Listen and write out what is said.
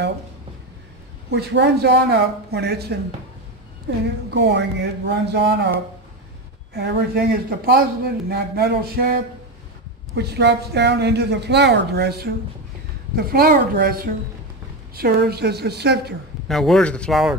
Which runs on up when it's in going, it runs on up, and everything is deposited in that metal shaft, which drops down into the flour dresser. The flour dresser serves as a sifter. Now, where's the flour